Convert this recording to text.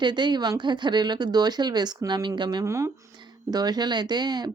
అయితే ఈ వంకాయ కర్రీలోకి దోశలు వేసుకున్నాము. ఇంకా మేము దోశలు అయితే.